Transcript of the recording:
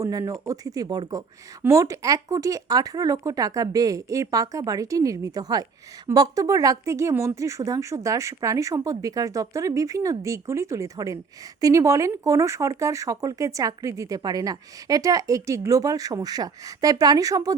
অন্যান্য অতিথিবর্গ। মোট 1 কোটি 18 লক্ষ টাকা ব্যয়ে এই পাকা বাড়িটি নির্মিত হয়। বক্তব্য রাখতে গিয়ে মন্ত্রী সুধাংশু দাস প্রাণী সম্পদ বিকাশ দপ্তরের বিভিন্ন দিকগুলি তুলে ধরেন। তিনি বলেন, কোনো সরকার সকলকে চাকরি দিতে পারে না, এটা একটি গ্লোবাল সমস্যা। তাই প্রাণী সম্পদ